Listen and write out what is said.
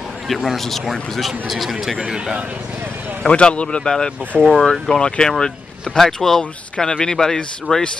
get runners in scoring position because he's going to take a good at bat. And we talked a little bit about it before going on camera. The Pac-12 is kind of anybody's race.